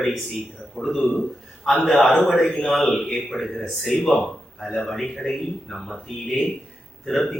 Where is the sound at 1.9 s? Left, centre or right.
Centre.